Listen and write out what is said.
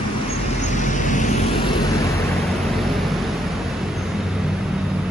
(no speech)